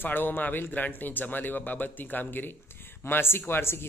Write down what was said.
ફાળવવામાં આવેલ ગ્રાન્ટને જમા લેવા બાબતની કામગીરી, માસિક વાર્ષિક.